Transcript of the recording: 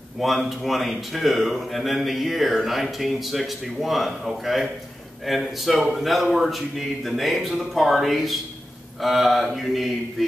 122, and then the year, 1961, okay? And so, in other words, you need the names of the parties, you need the